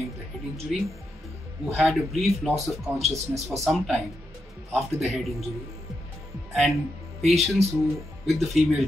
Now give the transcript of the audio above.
The head injury, who had a brief loss of consciousness for some time after the head injury, and patients who with the female